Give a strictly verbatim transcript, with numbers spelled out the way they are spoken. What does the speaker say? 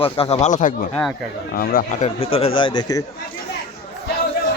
কাকা, ভালো থাকবেন। হ্যাঁ কাকা। আমরা হাটের ভিতরে যাই দেখি।